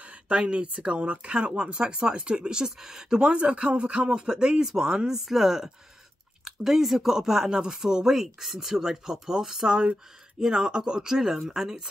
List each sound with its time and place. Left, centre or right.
0.0 s speech: right